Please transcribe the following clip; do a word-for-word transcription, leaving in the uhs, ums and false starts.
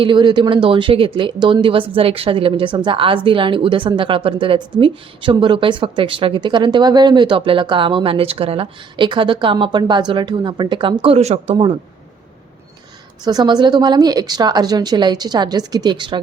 Delivery होती म्हणून दोनशे घेतले. दोन दिवस जर एक्स्ट्रा दिले, म्हणजे समजा आज दिला आणि उद्या संध्याकाळपर्यंत द्यायचं, तुम्ही शंभर रुपयेच फक्त एक्स्ट्रा घेते, कारण तेव्हा वेळ मिळतो आपल्याला कामं मॅनेज करायला. एखादं काम आपण बाजूला ठेवून आपण ते काम करू शकतो म्हणून. सो समजलं तुम्हाला मी एक्स्ट्रा अर्जंट शिलाईचे चार्जेस किती एक्स्ट्रा.